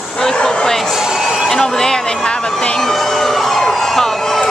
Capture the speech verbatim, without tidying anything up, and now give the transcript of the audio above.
Really cool place. And over there they have a thing called